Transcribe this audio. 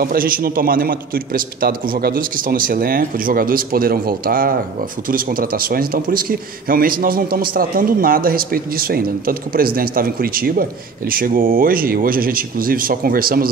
Então, para a gente não tomar nenhuma atitude precipitada com os jogadores que estão nesse elenco, de jogadores que poderão voltar, futuras contratações, então por isso que realmente nós não estamos tratando nada a respeito disso ainda. Tanto que o presidente estava em Curitiba, ele chegou hoje, e hoje a gente inclusive só conversamos.